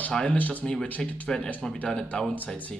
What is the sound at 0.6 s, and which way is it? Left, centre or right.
Speech, left.